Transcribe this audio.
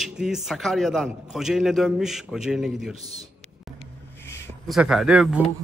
Sakarya'dan Kocaeli'ne dönmüş. Kocaeli'ne gidiyoruz. Bu sefer de bu.